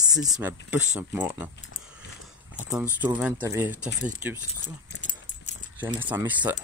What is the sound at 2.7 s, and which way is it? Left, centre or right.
Speech, centre.